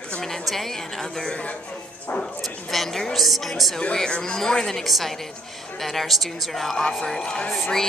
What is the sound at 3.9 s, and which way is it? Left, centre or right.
Speech, centre.